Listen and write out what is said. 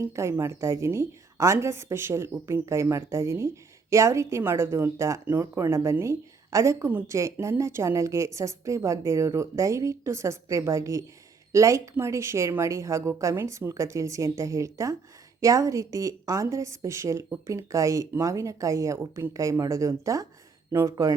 ಉಪ್ಪಿನಕಾಯಿ ಮಾಡ್ತಾಯಿದ್ದೀನಿ. ಆಂಧ್ರ ಸ್ಪೆಷಲ್ ಉಪ್ಪಿನಕಾಯಿ ಮಾಡ್ತಾಯಿದ್ದೀನಿ. ಯಾವ ರೀತಿ ಮಾಡೋದು ಅಂತ ನೋಡ್ಕೊಳ್ಳೋಣ ಬನ್ನಿ. ಅದಕ್ಕೂ ಮುಂಚೆ ನನ್ನ ಚಾನಲ್ಗೆ ಸಬ್ಸ್ಕ್ರೈಬ್ ಆಗದೇ ಇರೋರು ದಯವಿಟ್ಟು ಸಬ್ಸ್ಕ್ರೈಬ್ ಆಗಿ, ಲೈಕ್ ಮಾಡಿ, ಶೇರ್ ಮಾಡಿ ಹಾಗೂ ಕಮೆಂಟ್ಸ್ ಮೂಲಕ ತಿಳಿಸಿ ಅಂತ ಹೇಳ್ತಾ, ಯಾವ ರೀತಿ ಆಂಧ್ರ ಸ್ಪೆಷಲ್ ಉಪ್ಪಿನಕಾಯಿ, ಮಾವಿನಕಾಯಿಯ ಉಪ್ಪಿನಕಾಯಿ ಮಾಡೋದು ಅಂತ ನೋಡ್ಕೊಳ್ಳೋಣ.